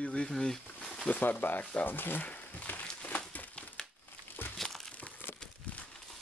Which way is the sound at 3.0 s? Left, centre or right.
Left.